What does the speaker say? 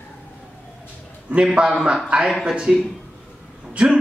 नेपालमा आएपछि जुन।